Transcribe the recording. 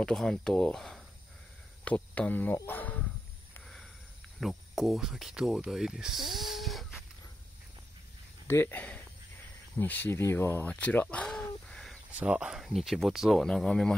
能登半島突端の六甲崎灯台です。で、西日はあちら。さあ、日没を眺めま